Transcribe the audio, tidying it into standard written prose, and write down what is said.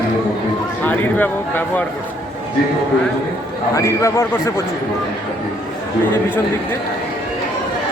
হাড়ির ব্যবহার করছে, হাড়ির ব্যবহার করছে প্রচুর। এই যে পিছন দিক দিয়ে।